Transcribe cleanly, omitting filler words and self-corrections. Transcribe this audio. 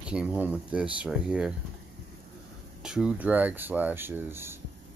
Came home with this right here. Two drag slashes.